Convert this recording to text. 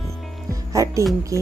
हर team की।